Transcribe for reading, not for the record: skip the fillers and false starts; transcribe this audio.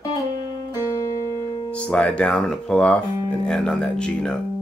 Slide down and a pull off and end on that G note.